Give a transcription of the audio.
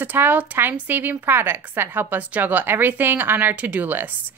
Versatile, time-saving products that help us juggle everything on our to-do list.